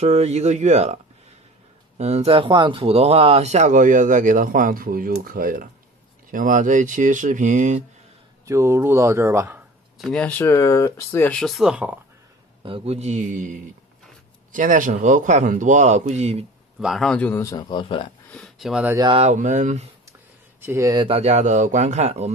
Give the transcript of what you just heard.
吃一个月了。再换土的话，下个月再给它换土就可以了。行吧，这一期视频就录到这儿吧。今天是4月14号，估计现在审核快很多了，估计晚上就能审核出来。行吧，大家，我们谢谢大家的观看，我们。